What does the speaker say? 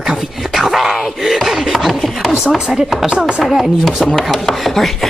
Coffee. Coffee! I'm so excited. I'm so excited. I need some more coffee. All right.